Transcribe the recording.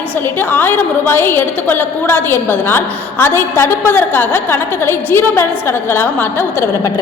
சொல்லிட்டு 1000 ரூபாயை எடுத்துக்கொள்ளக்கூடாது என்பதனால் அதை தடுப்பதற்காக கணக்குகளை ஜீரோ பேலன்ஸ் கணக்குகளாக மாற்ற உத்தரவிடப்பட்டிருக்கு.